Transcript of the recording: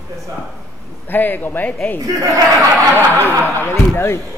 Exacto. Hey, come, ey. Qué linda, ¿viste?